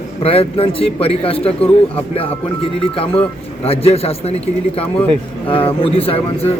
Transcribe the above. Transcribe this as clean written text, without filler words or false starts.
प्रयत्नांची परिकाष्ठा करू. आपण केलेली कामं, राज्य शासनाने केलेली कामं, मोदी साहेबांचं.